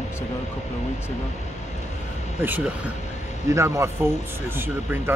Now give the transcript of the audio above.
Ago, a couple of weeks ago. They should have, you know my thoughts, it should have been done.